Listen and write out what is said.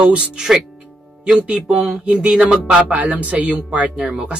Strict. Yung tipong hindi na magpapaalam sa yung partner mo.